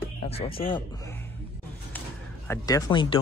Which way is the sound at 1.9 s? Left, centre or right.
Centre.